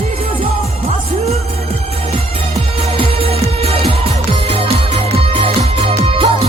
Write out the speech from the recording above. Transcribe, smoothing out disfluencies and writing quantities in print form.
박수.